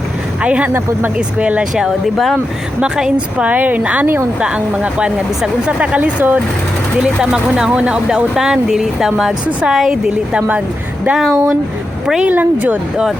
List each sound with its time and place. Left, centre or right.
0.4 s speech: centre
1.7 s speech: centre
2.8 s speech: centre
4.0 s speech: right
4.4 s speech: centre
7.0 s speech: centre
11.2 s speech: centre
12.0 s speech: centre
12.3 s speech: right